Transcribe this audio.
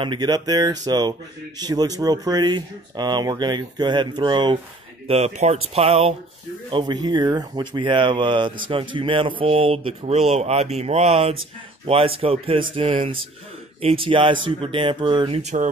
To get up there, so she looks real pretty. We're gonna go ahead and throw the parts pile over here, which we have the Skunk2 manifold, the Carrillo I-beam rods, Wiseco pistons, ATI super damper, new turbo.